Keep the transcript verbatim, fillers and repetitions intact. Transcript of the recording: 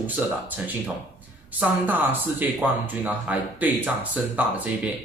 色的陈幸同。三大世界冠军呢来对战深大的这边。